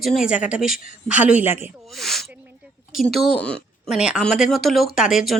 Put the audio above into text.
জন্য এই জায়গাটা বেশ ভালোই লাগে। কিন্তু মানে আমাদের মতো লোক তাদের জন্য।